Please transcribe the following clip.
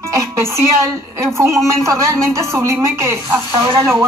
Especial, fue un momento realmente sublime que hasta ahora lo guardo.